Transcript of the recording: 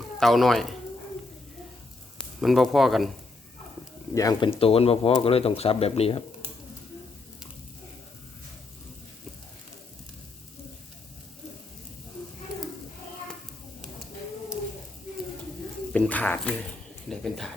เตาน้อย มันบ่พอกัน อย่างเป็นตัวมันบ่พอก็เลยต้องสับแบบนี้ครับ เป็นถาดเลยได้เป็นถาด